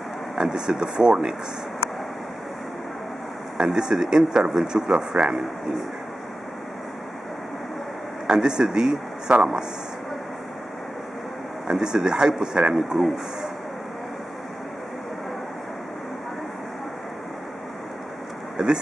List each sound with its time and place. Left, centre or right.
0.4 s speech: centre
3.5 s speech: centre
8.3 s speech: centre
11.7 s speech: centre
12.7 s speech: centre
18.6 s speech: centre